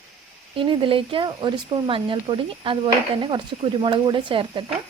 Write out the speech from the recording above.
ഇനി ഇതിലേക്ക് ഒരു സ്പൂൺ മഞ്ഞൾപ്പൊടി, അതുപോലെ തന്നെ കുറച്ച് കുരുമുളക് കൂടെ ചേർത്തിട്ട്